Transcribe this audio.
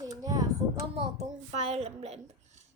ทีเนี่ยคุณก็มองตรงปลายแหลมๆ